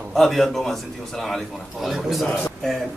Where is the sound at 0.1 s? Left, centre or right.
Centre.